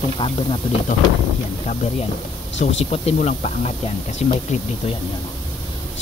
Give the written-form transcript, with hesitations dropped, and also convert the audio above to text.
Itong cover na to dito. Yan, cover yan. So sikwatin mo lang paangat yan kasi may clip dito yan. Yan.